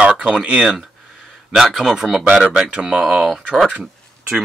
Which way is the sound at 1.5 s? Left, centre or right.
Centre.